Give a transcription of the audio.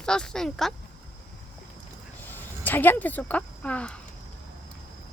썼으니까 자기한테 쏠까? 아.